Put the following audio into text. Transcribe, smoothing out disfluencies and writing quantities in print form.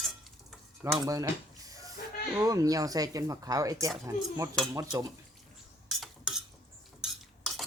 ลองเบิ่งนะ โอ้ มันเหี่ยวใส่จนผักขาวไอ้แจ๊ะพัน หมดสม หมดสม